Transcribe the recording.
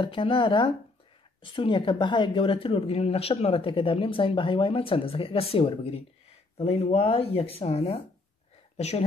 کەنارە ستونیەکە بەهای گەورەتر وەربگرین، نەخشە بنەڕەتەکە دابنێن، بزانین بەهای y مان چەند دەستەکەی. ئەگەر سێ وەربگرین دەڵێین y یەکسانە لە شوێن.